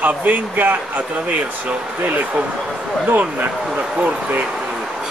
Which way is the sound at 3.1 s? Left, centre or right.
Right.